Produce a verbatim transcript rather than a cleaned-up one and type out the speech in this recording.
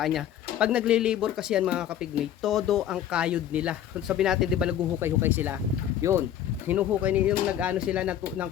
Niya. Pag nagle-labor kasi yan, mga kapigmate, todo ang kayod nila. Kung sabi natin, di ba, naghuhukay-hukay sila? Yun, hinuhukay niyo yung nag-ano sila ng, ng.